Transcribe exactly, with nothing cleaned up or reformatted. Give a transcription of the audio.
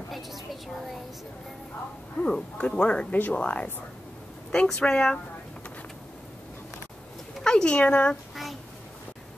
I just visualize it better. Ooh, good word, visualize. Thanks, Rhea. Hi, Deanna. Hi.